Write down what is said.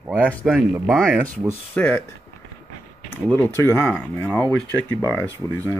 Last thing, the bias was set a little too high, man. I always check your bias with these